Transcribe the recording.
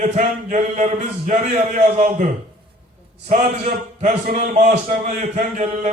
Yeten gelirlerimiz yarı yarıya azaldı. Sadece personel maaşlarına yeten gelirler.